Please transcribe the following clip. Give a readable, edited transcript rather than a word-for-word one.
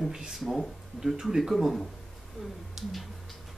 L'accomplissement de tous les commandements.